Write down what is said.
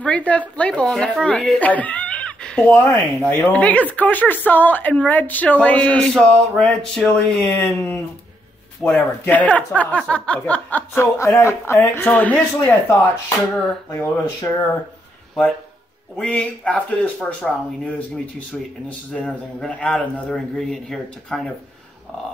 Read the label on the front. Read it. I'm blind. I don't. I think it's kosher salt and red chili. Kosher salt, red chili, and whatever. Get it? It's awesome. Okay. So initially I thought sugar, like a little bit of sugar, but we, after this first round, we knew it was gonna be too sweet. And this is the other thing. We're gonna add another ingredient here to kind of